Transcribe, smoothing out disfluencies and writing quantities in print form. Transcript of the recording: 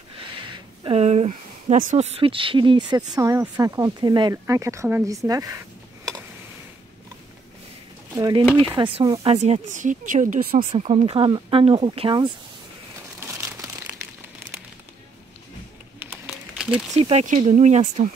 La sauce sweet chili 750 ml, 1,99 €. Les nouilles façon asiatique, 250 grammes, 1,15 €. Les petits paquets de nouilles instant.